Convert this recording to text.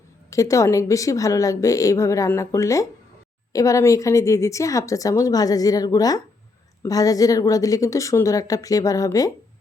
খেতে অনেক বেশি ভালো লাগবে এইভাবে রান্না করলে। এবার আমি এখানে দিয়ে দিচ্ছি হাফ চা চামচ ভাজা জিরার গুঁড়া। ভাজা জিরার গুঁড়া দিলে কিন্তু সুন্দর একটা ফ্লেভার হবে।